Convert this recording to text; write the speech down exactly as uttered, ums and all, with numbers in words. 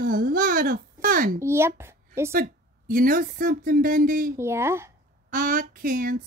A lot of fun. Yep. This... But you know something, Bendy? Yeah? I can't.